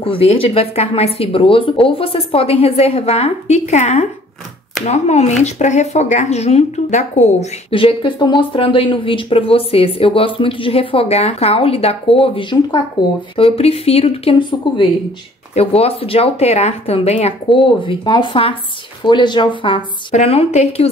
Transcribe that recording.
Verde, ele vai ficar mais fibroso. Ou vocês podem reservar, picar normalmente para refogar junto da couve. Do jeito que eu estou mostrando aí no vídeo para vocês. Eu gosto muito de refogar o caule da couve junto com a couve. Então eu prefiro do que no suco verde. Eu gosto de alterar também a couve com alface, folhas de alface, para não ter que